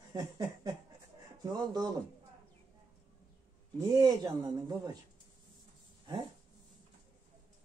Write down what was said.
Ne oldu oğlum? Niye heyecanlandın babacığım? He?